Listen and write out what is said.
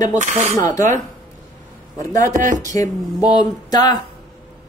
Abbiamo sfornato, eh? Guardate che bontà!